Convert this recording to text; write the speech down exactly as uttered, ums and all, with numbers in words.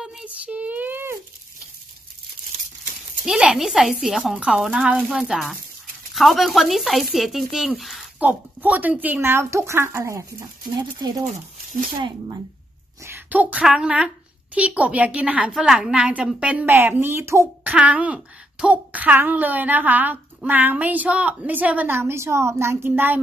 นี่ชี นี่แหละนิสัยเสียของเขานะคะเพื่อนๆจ๋า เขาเป็นคนนิสัยเสียจริง ๆ กบพูดจริง ๆ นะ ทุกครั้งอะไรอะที่รักแม่ potato หรอ ไม่ใช่มัน ทุกครั้งนะ ที่กบอยากกินอาหารฝรั่งนางจะเป็นแบบนี้ทุกครั้ง ทุกครั้งเลยนะคะ นางไม่ชอบ ไม่ใช่ว่านางไม่ชอบ นางกินได้